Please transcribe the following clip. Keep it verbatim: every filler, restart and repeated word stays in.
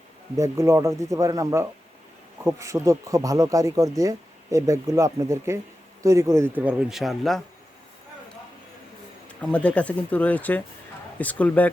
ব্যাগগুলো অর্ডার দিতে পারেন। আমরা খুব সুদক্ষ ভালো কারিগর দিয়ে এই ব্যাগগুলো আপনাদেরকে তৈরি করে দিতে পারবো ইনশাআল্লাহ। আমাদের কাছে কিন্তু রয়েছে স্কুল ব্যাগ।